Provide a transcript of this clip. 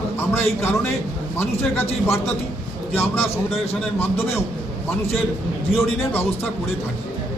আমরা এই কারণে মানুষের কাছে এই বার্তা দিই যে আমরা ফেডারেশনের মাধ্যমেও মানুষের গৃহ ঋণের ব্যবস্থা করে থাকি।